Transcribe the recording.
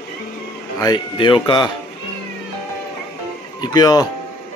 はい、出ようか。行くよ。